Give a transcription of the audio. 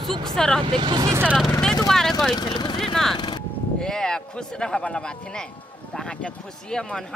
सुख से रहतै, खुशी से रहतै, ताहि दुआरे कहै छलै, बुझली ना? ए खुश रह वाला बात है ने, तऽ अहाँके खुशिये मन।